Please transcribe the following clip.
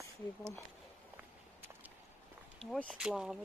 Красиво. Ось лавочка.